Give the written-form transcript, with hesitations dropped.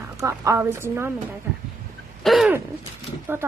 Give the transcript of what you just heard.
ก็ original เหมือนกันค่ะ ตัวต่อ